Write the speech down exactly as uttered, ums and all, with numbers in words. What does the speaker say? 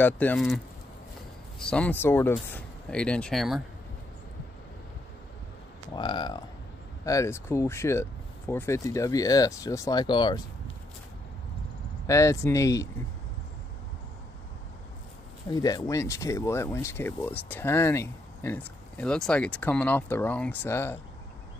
Got them some sort of eight inch hammer. Wow, that is cool shit. four fifty W S, just like ours. That's neat. Look at that winch cable. That winch cable is tiny, and it's it looks like it's coming off the wrong side.